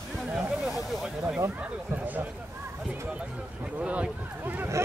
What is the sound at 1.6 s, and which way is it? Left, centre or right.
Speech, right.